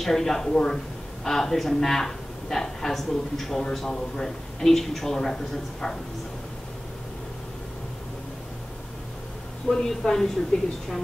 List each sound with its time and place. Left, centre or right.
0.0 s a woman's voice: centre
9.7 s a woman's voice: centre